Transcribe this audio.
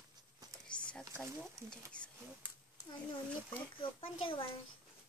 엘사가요? 앉아있어요. 아니, 언니 거기 반짝이 많아.